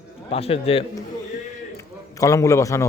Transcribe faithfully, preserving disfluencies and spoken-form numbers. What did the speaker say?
পাশের যে কলমগুলো বসানো।